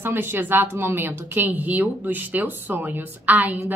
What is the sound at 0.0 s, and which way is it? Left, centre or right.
A woman's voice, right.